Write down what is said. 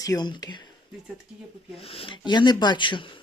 Зйомки. Дивіться, такі є по 5. Я не бачу.